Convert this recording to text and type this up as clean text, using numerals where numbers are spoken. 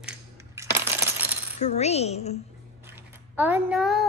Green. Oh no.